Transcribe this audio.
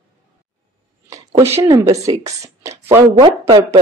Question number 6. For what purpose